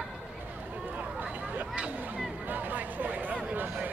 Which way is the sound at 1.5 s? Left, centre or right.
Right.